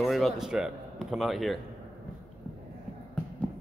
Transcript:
Don't worry about the strap. Come out here.